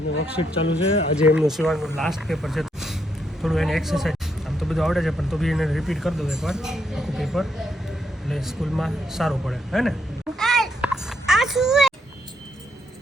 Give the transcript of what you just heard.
Worksheet ચાલુ છે. આજે એમનું શિવાંગનું લાસ્ટ પેપર છે. થોડું એને એક્સરસાઇઝ, આમ તો બધું આવડે છે, પણ તો બી એને રિપીટ કરી દઉં એકવાર આખું પેપર, એટલે સ્કૂલમાં સારું પડે, હે ને? આ શું?